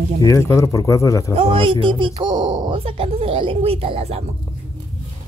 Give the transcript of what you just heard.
Y el 4x4 de las transformaciones. ¡Ay, típico! Sacándose la lengüita, las amo.